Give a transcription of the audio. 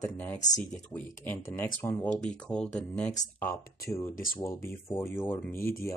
The next Cydia tweak, and the next one will be called the NextUp 2. This will be for your media.